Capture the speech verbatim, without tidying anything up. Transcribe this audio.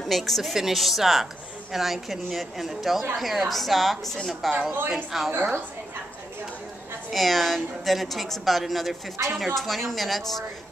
Makes a finished sock, and I can knit an adult pair of socks in about an hour, and then it takes about another fifteen or twenty minutes.